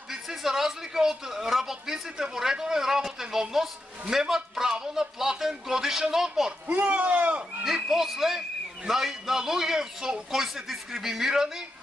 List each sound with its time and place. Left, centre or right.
0.1 s a man's voice: centre
6.7 s a man's voice: right
7.6 s speech: centre